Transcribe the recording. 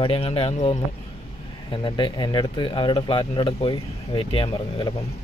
എങ്ങാണ്ടാണെന്ന് തോന്നുന്നു. എന്നിട്ട് എന്റെ അടുത്ത് അവരുടെ ഫ്ലാറ്റിന്റെ അവിടെ പോയി വെയിറ്റ് ചെയ്യാൻ പറഞ്ഞു. ചിലപ്പം.